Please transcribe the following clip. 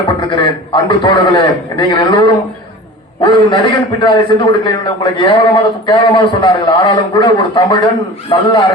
பட்டிருக்கிறேன். அன்பு தோழர்களே, நீங்கள் எல்லோரும் ஒரு நடிகன் பின்னாலே சென்று கொடுக்கிறேன் உங்களுக்கு கேவலமாக சொன்னார்கள். ஆனாலும் கூட ஒரு தமிழன் நல்ல.